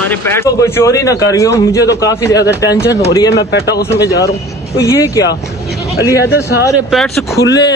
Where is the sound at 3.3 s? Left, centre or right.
Left.